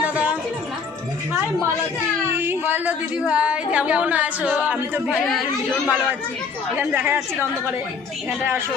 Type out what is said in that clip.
দাদা, হাই মালতী। বলো দিদি ভাই, কেমন আছো? আমি তো ভীষণ ভীষণ ভীষণ ভালো আছি। এখানে দেখা যাচ্ছে না অন্ধকারে, এখানটায় আসো।